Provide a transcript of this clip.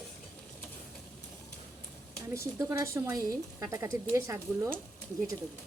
আমি সিদ্ধ করার সময়ই কাটাকাটি দিয়ে শাকগুলো ঘেটে দেবো।